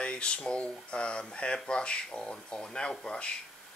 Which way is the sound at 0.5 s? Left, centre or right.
Left.